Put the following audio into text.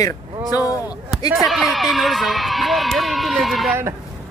So exactly 10 also. You are very intelligent.